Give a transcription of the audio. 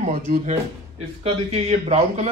मौजूद है। इसका देखिए ये ब्राउन कलर।